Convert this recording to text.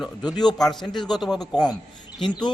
যদিও পার্সেন্টেজগতভাবে কম, কিন্তু।